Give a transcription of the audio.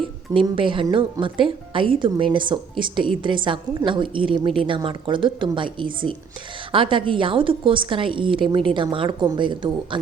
ನಿಂಬೆಹಣ್ಣು ಮತ್ತು 5 ಮೆಣಸು ಇಷ್ಟು ಇದ್ದರೆ ಸಾಕು, ನಾವು ಈ ರೆಮಿಡಿನ ಮಾಡ್ಕೊಳ್ಳೋದು ತುಂಬ ಈಸಿ. ಹಾಗಾಗಿ ಯಾವುದಕ್ಕೋಸ್ಕರ ಈ ರೆಮಿಡಿನ ಮಾಡ್ಕೊಬೋದು.